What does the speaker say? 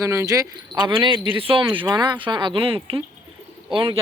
Önce abone birisi olmuş bana. Şu an adını unuttum. Onu.